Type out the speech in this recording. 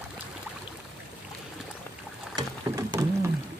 (no speech)